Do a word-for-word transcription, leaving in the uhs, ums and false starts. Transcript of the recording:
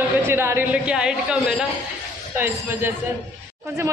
को चिढ़ा रही हूँ, उन लोग की हाइट कम है ना, तो इस वजह से। कौन से?